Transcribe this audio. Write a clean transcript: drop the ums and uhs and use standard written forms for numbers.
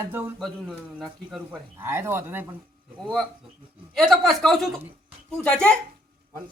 જવું. બધું નક્કી કરવું પડે. હા, એ તો વાંધો નહીં પણ ઓવે. એ તો પછી કહું છું, તું જજે. પણ.